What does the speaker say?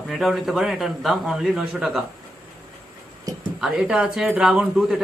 আপনি এটাও নিতে পারেন, এটার দাম অনলি 900 টাকা। আর এটা আছে ড্রাগন টুথ, এটা।